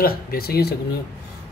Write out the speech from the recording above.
Lah, biasanya saya guna.